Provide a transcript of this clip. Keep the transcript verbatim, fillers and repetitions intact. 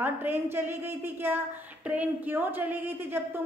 Train चली गई थी क्या? ट्रेन क्यों चली गई थी जब तुम?